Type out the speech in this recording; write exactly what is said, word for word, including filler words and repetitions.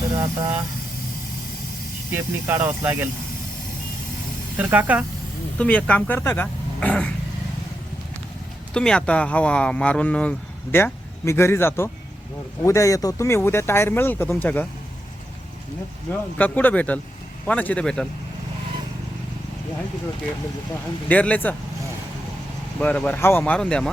तर आता स्टेपनी काढावंच लागेल. तर काका, तुम्ही एक काम करता का? तुम्ही आता हवा मारून द्या, मी घरी जातो, उद्या येतो. तुम्ही उद्या टायर मिळेल का तुमच्या का का कुठं भेटल? कोणाची इथं भेटल? डेरलेचं. बरं बरं, हवा मारून द्या मग.